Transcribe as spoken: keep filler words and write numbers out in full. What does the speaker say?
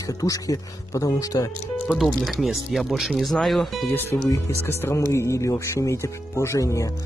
Катушки, потому что подобных мест я больше не знаю. Если вы из Костромы или вообще имеете предположение.